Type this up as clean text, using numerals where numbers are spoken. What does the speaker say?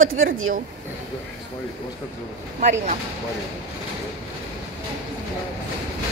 Подтвердил. Да, смотрите, вас как зовут? Марина. Марина.